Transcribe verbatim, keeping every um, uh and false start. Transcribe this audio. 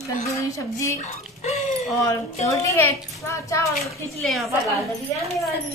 कद्दू की सब्जी और रोटी है, चावल खींच ले। सलाद भी आने वाली।